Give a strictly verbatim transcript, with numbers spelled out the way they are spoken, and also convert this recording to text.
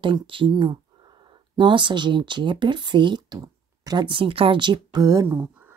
Tanquinho. Nossa, gente, é perfeito pra desencardir pano.